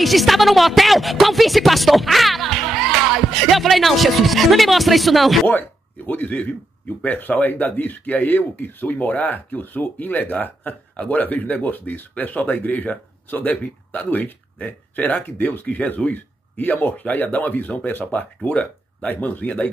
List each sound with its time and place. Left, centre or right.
0.0 s a woman's voice: centre
5.5 s speech: left
17.0 s speech: left